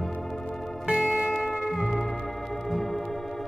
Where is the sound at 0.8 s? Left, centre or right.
Centre.